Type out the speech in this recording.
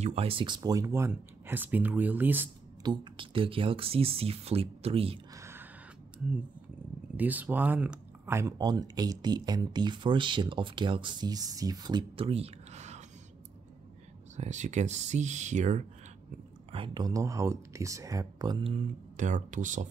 UI 6.1 has been released to the Galaxy Z Flip3. This one, I'm on AT&T version of Galaxy Z Flip3. So as you can see here, I don't know how this happened. There are two